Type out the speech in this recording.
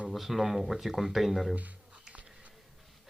В основному оці контейнери.